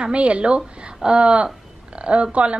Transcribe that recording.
हमें yellow column.